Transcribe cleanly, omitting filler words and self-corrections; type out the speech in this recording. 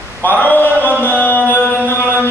പറവകൾ വന്ന് അത് തിന്നുകളഞ്ഞു.